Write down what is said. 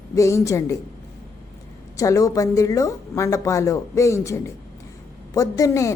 వేయించండి. చలువ పందిళ్ళో మండపాలో వేయించండి. పొద్దున్నే.